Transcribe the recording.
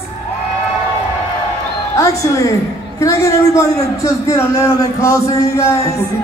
Actually, can I get everybody to just get a little bit closer, you guys?